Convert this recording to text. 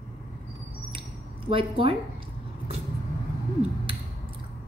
White corn?